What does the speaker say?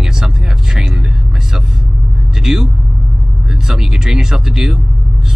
It's something I've trained myself to do. It's something you can train yourself to do. Just